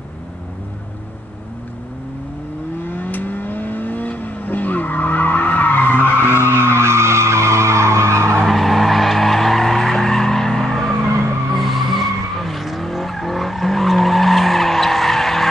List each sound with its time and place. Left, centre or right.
2.8 s vehicle: left
6.5 s vehicle: right
8.4 s skidding: centre
11.5 s vehicle: centre